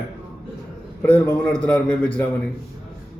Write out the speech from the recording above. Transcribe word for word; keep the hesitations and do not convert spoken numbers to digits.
ప్రజలు మమ్మల్ని అడుగుతున్నారు మేము పెంచినామని.